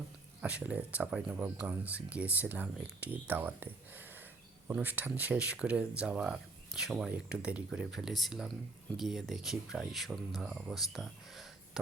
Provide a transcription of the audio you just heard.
আসলে চাঁপাইনবাবগঞ্জ গিয়েছিলাম একটি দাওয়াতে। অনুষ্ঠান শেষ করে যাওয়ার সময় একটু দেরি করে ফেলেছিলাম। গিয়ে দেখি প্রায় সন্ধ্যা অবস্থা।